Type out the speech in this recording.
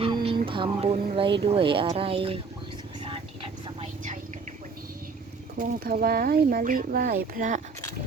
ทำบุญไว้ด้วยอะไร คงถวายมะลิไหว้พระ